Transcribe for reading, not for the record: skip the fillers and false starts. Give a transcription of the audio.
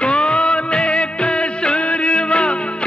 कौने कसुरवा।